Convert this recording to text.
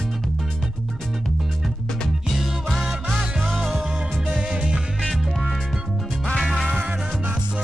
You are my only, my heart and my soul.